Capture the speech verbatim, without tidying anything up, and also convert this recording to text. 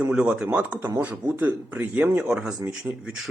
Стимулювати матку та може бути приємні оргазмічні відчуття.